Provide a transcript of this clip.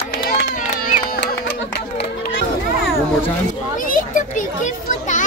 One more time. We need to be careful.